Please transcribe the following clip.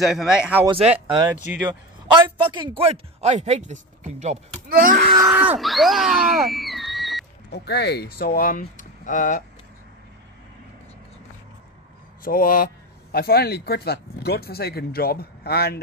Over, mate. How was it? Did you do? I fucking quit! I hate this fucking job. Ah! Ah! Okay, so I finally quit that godforsaken job, and